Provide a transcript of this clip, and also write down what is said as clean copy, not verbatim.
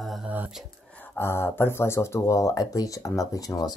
Butterflies off the wall. I bleach. I'm not bleaching the walls.